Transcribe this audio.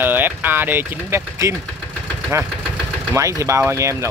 NFAD9 Kim ha. Máy thì bao anh em là.